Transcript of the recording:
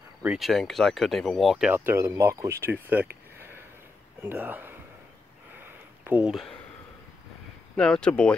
reach in because I couldn't even walk out there. The muck was too thick. And pulled. No, it's a boy.